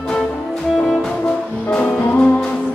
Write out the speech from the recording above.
(no speech)